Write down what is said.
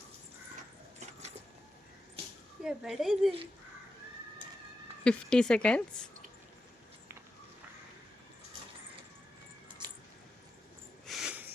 എവിടെ ഇത്? 50 seconds.